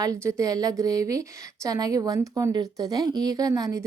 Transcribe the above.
ಜೊತೆ ಎಲ್ಲ ಗ್ರೇವಿ ಚೆನ್ನಾಗಿ ಹೊಂದ್ಕೊಂಡಿರ್ತದೆ. ಈಗ ನಾನು.